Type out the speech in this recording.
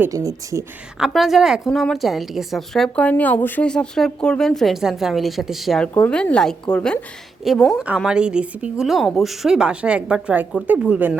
বেটে নিচ্ছি। আপনারা যারা এখনও আমার চ্যানেলটিকে সাবস্ক্রাইব করেননি অবশ্যই সাবস্ক্রাইব করবেন, ফ্রেন্ডস অ্যান্ড ফ্যামিলির সাথে শেয়ার করবেন, লাইক করবেন এবং আমার এই রেসিপিগুলো অবশ্যই বাসায় একবার ট্রাই করতে ভুলবেন না।